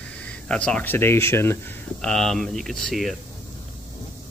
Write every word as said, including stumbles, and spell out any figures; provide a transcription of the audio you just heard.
That's oxidation, um, and you can see it.